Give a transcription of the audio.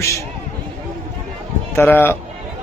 তারা।